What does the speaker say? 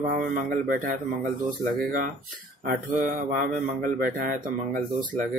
भाव में मंगल बैठा है तो मंगल दोष लगेगा। आठवें भाव में मंगल बैठा है तो मंगल दोष लगेगा।